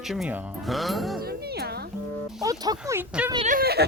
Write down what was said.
쯤이야. 쯤이야. 어, 자꾸 이쯤이래.